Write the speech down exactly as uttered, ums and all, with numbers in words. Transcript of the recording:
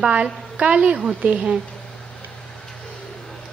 बाल काले होते हैं।